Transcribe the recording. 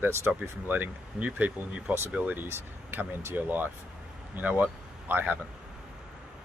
That stop you from letting new people, new possibilities come into your life. You know what? I haven't.